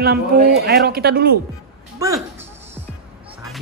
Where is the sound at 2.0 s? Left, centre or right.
Centre.